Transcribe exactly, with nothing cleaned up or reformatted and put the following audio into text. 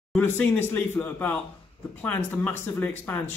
You'll have seen this leaflet about the plans to massively expand.